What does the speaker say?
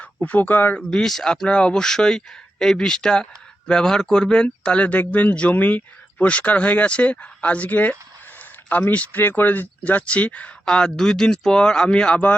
উপকার বিষ। আপনারা অবশ্যই এই বিষটা ব্যবহার করবেন, তাহলে দেখবেন জমি পরিষ্কার হয়ে গেছে। আজকে আমি স্প্রে করে যাচ্ছি, আর 2 দিন পর আমি আবার।